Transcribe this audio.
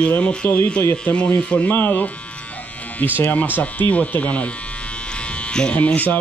Ayudemos todito y estemos informados y sea más activo este canal. Déjenme saber.